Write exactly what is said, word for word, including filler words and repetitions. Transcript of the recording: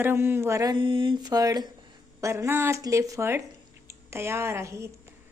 गरम वरण फळ, वरणातले फळ तयार आहेत.